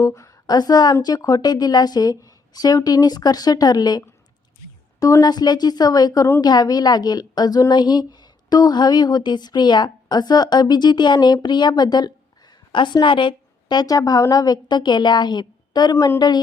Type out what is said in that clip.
असं आमचे खोटे दिलासे शेवटी निष्कर्ष ठरले. तू नसल्याची सवय करून घ्यावी लागेल. अजूनही तू हवी होतीस प्रिया, असं अभिजीत याने प्रियाबद्दल असणाऱ्या त्याच्या भावना व्यक्त केल्या आहेत. तर मंडळी.